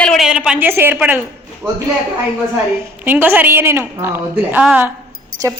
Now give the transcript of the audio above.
కూడా ఏదైనా పని చేసి ఏర్పడదు. వద్దులే అక్క, ఇంకోసారి. ఇంకోసారి ఇయ్య నేను. వద్దులే. చెప్పు.